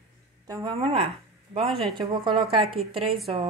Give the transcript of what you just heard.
Então, vamos lá. Bom, gente, eu vou colocar aqui 3 ovos.